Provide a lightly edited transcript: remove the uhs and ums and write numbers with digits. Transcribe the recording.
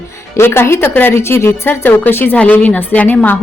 एकाही तक्रारीची रीतसर चौकशी झालेली नसल्याने माहूर.